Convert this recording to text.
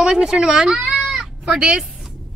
Much, Mr. Numan, for this.